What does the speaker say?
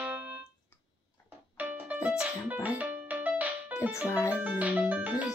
Let's count by the prime numbers.